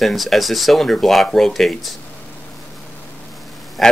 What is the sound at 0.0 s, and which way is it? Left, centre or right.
Speech, centre.